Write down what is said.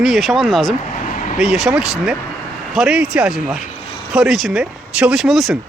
Yaşaman lazım ve yaşamak için de paraya ihtiyacın var. Para için de çalışmalısın.